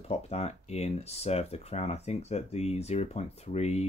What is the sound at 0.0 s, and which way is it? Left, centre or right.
Speech, left.